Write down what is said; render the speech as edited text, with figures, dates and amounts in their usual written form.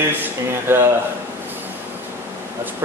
And that's